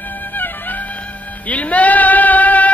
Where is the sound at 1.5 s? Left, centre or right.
Left.